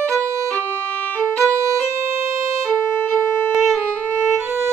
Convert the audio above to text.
(no speech)